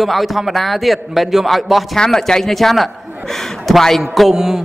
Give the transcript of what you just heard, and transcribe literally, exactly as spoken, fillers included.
មកឲ្យធម្មតាទៀត មិនមែនយកមកឲ្យបោះឆាន់ចែកគ្នាឆាន់ ថ្វាយអង្គម។